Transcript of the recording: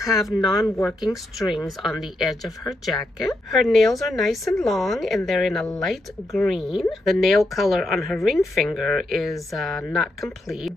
Have non-working strings on the edge of her jacket. Her nails are nice and long and they're in a light green. The nail color on her ring finger is not complete.